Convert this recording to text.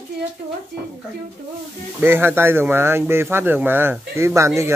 Bê hai tay được mà, anh bê phát được mà. Cái bàn như kìa.